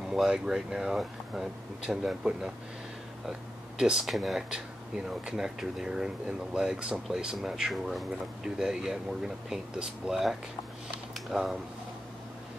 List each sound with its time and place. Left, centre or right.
0.1 s speech: centre